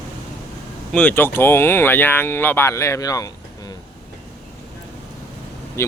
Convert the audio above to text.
มือจกถงละยางรอบ้านเลยครับพี่น้อง